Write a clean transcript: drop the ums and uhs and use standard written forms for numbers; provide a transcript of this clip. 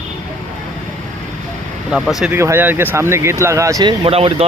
তারপর সেদিকে ভাইয়া আজকে সামনে গেট লাগা আছে, মোটামুটি।